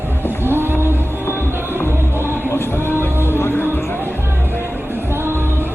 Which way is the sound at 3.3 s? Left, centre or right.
Left.